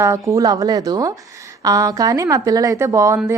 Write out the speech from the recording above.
Cool అవ్వలేదు. కానీ మా పిల్లలైతే బాగుంది.